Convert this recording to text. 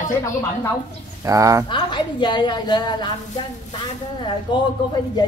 Xế đâu có bận đâu. À. Đó, phải đi về làm cho người ta, cô phải đi về.